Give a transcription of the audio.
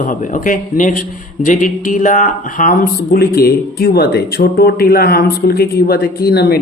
হবে। ওকে, নেক্সট, যেটি টিলা হামসগুলিকে কিউবাতে, ছোট টিলা হামসগুলিকে কিউবাতে কি নামে